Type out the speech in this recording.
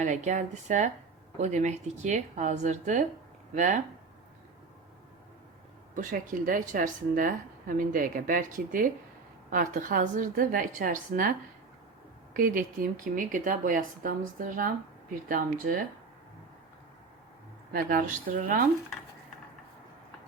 Əmələ gəldisə, o deməkdir ki, hazırdır və bu şəkildə içərisində həmin dəqiqə bərkidi, artıq hazırdır və içərisinə qeyd etdiyim kimi qida boyası damızdırıram, bir damcı və qarışdırıram.